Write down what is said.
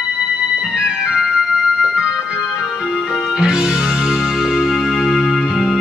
(no speech)